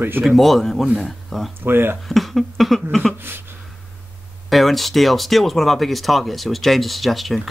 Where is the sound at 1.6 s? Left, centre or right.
Right.